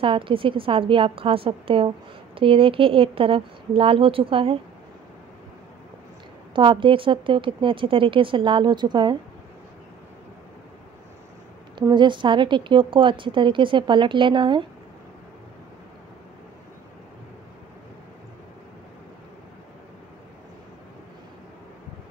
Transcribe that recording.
साथ, किसी के साथ भी आप खा सकते हो। तो ये देखिए एक तरफ लाल हो चुका है। तो आप देख सकते हो कितने अच्छे तरीके से लाल हो चुका है। तो मुझे सारे टिक्कियों को अच्छे तरीके से पलट लेना है।